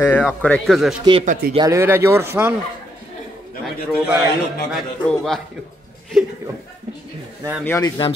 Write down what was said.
Akkor egy közös képet így előre gyorsan. Megpróbáljuk, megpróbáljuk. Jó. Nem, Janit nem.